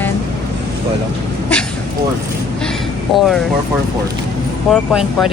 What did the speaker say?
Wala. 4. 4. 444. 4.4.